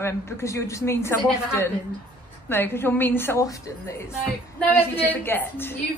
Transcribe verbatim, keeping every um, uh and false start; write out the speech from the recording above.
Remember, because you're just mean so It never often. happened. No, because you're mean so often that it's No, no easy to evidence. forget. You.